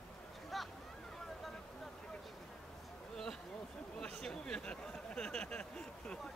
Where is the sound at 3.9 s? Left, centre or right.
Centre.